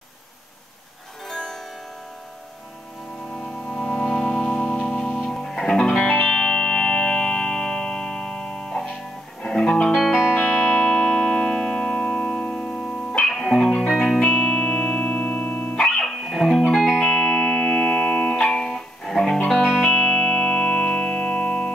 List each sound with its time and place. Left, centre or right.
1.2 s music: centre
3.4 s music: left
6.0 s music: left
7.1 s music: centre
10.1 s music: left
10.5 s music: left
13.3 s music: centre
14.2 s music: left
19.0 s music: centre